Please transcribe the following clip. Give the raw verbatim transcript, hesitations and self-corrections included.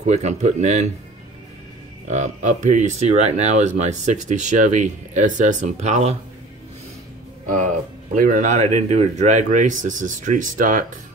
Quick, I'm putting in. Uh, up here you see right now is my sixty Chevy S S Impala. Uh, believe it or not, I didn't do a drag race. This is street stock.